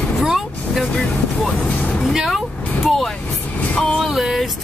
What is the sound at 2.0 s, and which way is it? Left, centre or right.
Speech, centre.